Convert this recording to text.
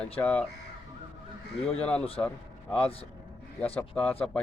यांच्या नियोजनानुसार आज या सप्ताहाचा